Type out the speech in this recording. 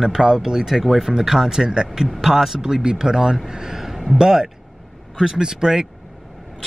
To probably take away from the content that could possibly be put on. But Christmas break,